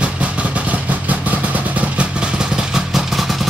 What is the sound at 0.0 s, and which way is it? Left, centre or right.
Vehicle, right.